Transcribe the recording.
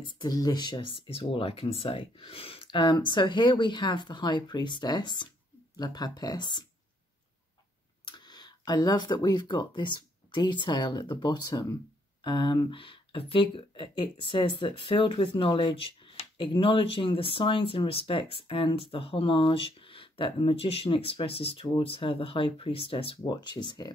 It's delicious, is all I can say. So here we have the High Priestess, La Papesse. I love that we've got this detail at the bottom. It says that filled with knowledge, acknowledging the signs and respects and the homage that the magician expresses towards her, the High Priestess watches him.